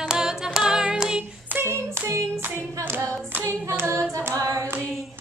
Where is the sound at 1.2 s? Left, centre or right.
Right.